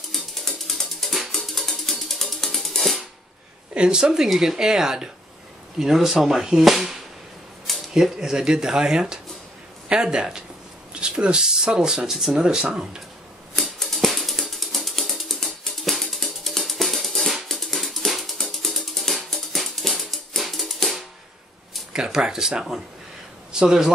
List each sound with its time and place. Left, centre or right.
0.1 s music: centre
3.7 s speech: centre
12.4 s speech: centre
13.6 s ratchet: centre
17.6 s music: centre
21.9 s a man's voice: centre